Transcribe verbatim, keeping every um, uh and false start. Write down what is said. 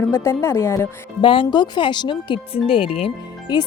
കാണുമ്പോൾ തന്നെ അറിയാലോ, ബാങ്കോക്ക് ഫാഷനും കിഡ്സിന്റെ ഏരിയയും. ഈ.